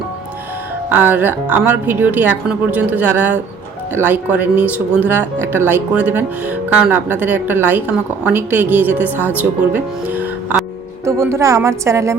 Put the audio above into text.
আর আমার ভিডিওটি এখনও পর্যন্ত যারা লাইক করেননি, সো বন্ধুরা একটা লাইক করে দেবেন, কারণ আপনাদের একটা লাইক আমাকে অনেকটা এগিয়ে যেতে সাহায্য করবে। তো বন্ধুরা, আমার চ্যানেলে।